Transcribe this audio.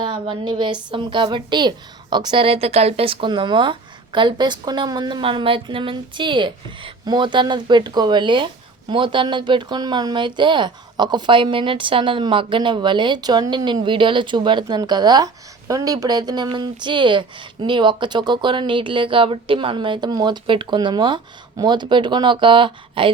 అవన్నీ వేస్తాం కాబట్టి ఒకసారి అయితే కలిపేసుకుందాము. కలిపేసుకునే ముందు మనమైతే మంచి మూత అన్నది పెట్టుకోవాలి. మూత అన్నది పెట్టుకొని మనమైతే ఒక 5 మినిట్స్ అన్నది మగ్గనివ్వాలి. చూడండి, నేను వీడియోలో చూపెడుతున్నాను కదా. చూడండి, ఇప్పుడైతే నేను మంచి ఒక్క చుక్క కూర నీట్లే కాబట్టి మనమైతే మూత పెట్టుకుందాము. మూత పెట్టుకొని ఒక 5